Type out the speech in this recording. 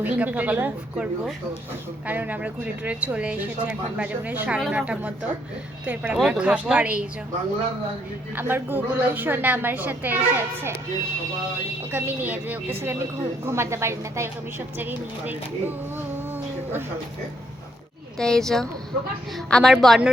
মেকআপটা রিমুভ করবো, কারণ আমরা ঘুরে টুরে চলে এসেছি। এখন বাজে মনে হয় 9:30 মতো। তো এরপর আমরা খাবো। আর এই যে আমার গুগল সোনা আমার সাথে এসেছে, ওকে আমি নিয়ে যাই। ওকে ছাড়া আমি ঘুমাতে পারি না, তাই ওকে আমি সব জায়গায় নিয়ে যাই। তো এই যে আমার বর্ণ।